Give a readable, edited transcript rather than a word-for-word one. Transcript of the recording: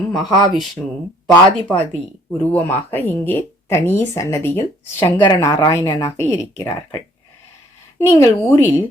மகாவிஷ்ணுவும் பாதி பாதி உருவமாக இங்கே தனி சன்னதியில் சங்கர நாராயணனாக இருக்கிறார்கள். நீங்கள் ஊரில்